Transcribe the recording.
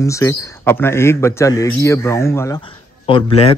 से अपना एक बच्चा ले गई है ब्राउन वाला और ब्लैक।